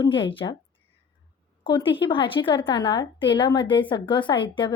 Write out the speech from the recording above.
घ्यायच्या. कोणतीही भाजी करताना तेलामध्ये सगळं साहित्य.